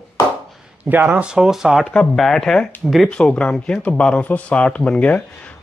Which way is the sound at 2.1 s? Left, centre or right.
Centre.